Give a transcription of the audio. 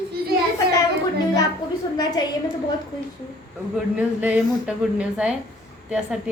मुझे पता है वो गुड न्यूज आपको भी सुनना चाहिए, मैं तो बहुत खुश हूँ. गुड न्यूज लय मोठं गुड न्यूज आहे त्यासाठी.